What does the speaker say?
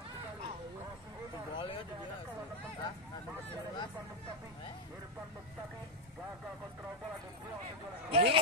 Boleh aja dia. Irfan Muktaqi gagal kontrol bola dibuang saja oleh.